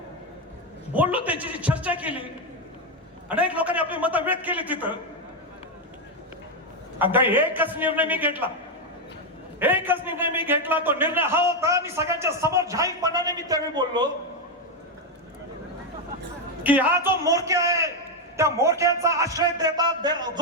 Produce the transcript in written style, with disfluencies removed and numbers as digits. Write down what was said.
बोललो, त्यांची चर्चा केली, अनेक लोकांनी आपली मतं व्यक्त केली तिथं. आणि त्या एकच निर्णय मी घेतला, एकच निर्णय मी घेतला. तो निर्णय हा होता आणि सगळ्यांच्या समोर जाहीरपणाने मी त्यावेळी बोललो की हा जो मोरक्या आहे, त्या मोरक्याचा आश्रय देता.